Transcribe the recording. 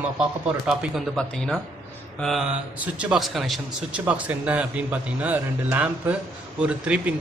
நம்ம பார்க்க போகிற டாபிக் வந்து பார்த்தீங்கன்னா சுவிட்ச் பாக்ஸ் கனெக்ஷன். சுவிட்ச் பாக்ஸ் என்ன அப்படின்னு பார்த்தீங்கன்னா ரெண்டு லேம்ப்பு, ஒரு 3 பின்.